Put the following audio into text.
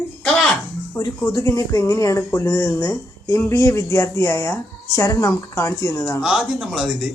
Come on. ഒരു കൊതുകിനെ എങ്ങനെയാണ് കൊല്ലുന്നതെന്ന് MBA വിദ്യാർത്ഥിയായ ശരൺ നമുക്ക് കാണിച്ചു തന്നതാണ്. ആദ്യം നമ്മൾ അതിന്റെ